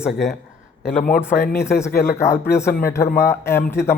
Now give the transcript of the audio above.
શકે, એટલે mode find નહીં થઈ શકે. એટલે કાર્લ પિયર્સન મેથડમાં એમથી.